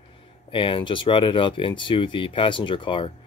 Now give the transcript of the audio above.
and just routed it up into the passenger car.